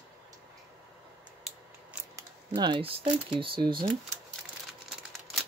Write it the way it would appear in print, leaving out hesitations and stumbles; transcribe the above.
Nice. Thank you, Susan.